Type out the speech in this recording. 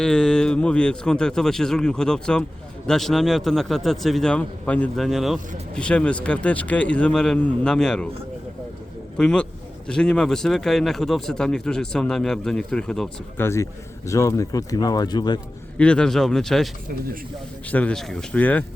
Mówię, skontaktować się z drugim hodowcą, dać namiar, to na klateczce witam, panie Danielu. Piszemy z karteczkę i z numerem namiaru. Pomimo że nie ma wysyłek, a jednak hodowcy tam niektórzy chcą namiar do niektórych hodowców. Okazji żołobny, krótki, mała dzióbek. Ile ten żołobny? Cześć? 4 dyszki. 4 dyszki kosztuje.